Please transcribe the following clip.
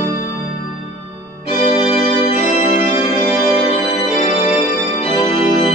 (no speech)